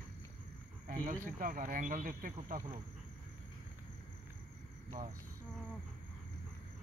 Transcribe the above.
اینگل سدھا کر، اینگل دے اتے کتا کھلو۔ بس۔